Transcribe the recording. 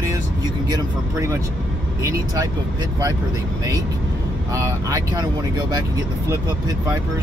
Is you can get them for pretty much any type of Pitviper they make. I kind of want to go back and get the flip-up Pit Vipers.